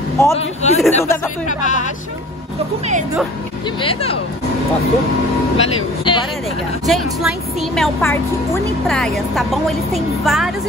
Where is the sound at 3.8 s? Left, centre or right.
Left.